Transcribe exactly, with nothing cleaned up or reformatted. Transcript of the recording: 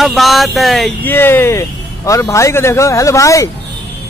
बात है ये। और भाई को देखो, हेलो भाई।